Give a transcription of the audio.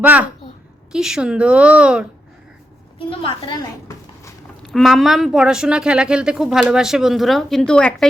বাহ কি সুন্দর। কিন্তু মাত্রা নাই। মাম্মাম পড়াশোনা খেলা খেলতে খুব ভালোবাসে বন্ধুরা, কিন্তু একটাই।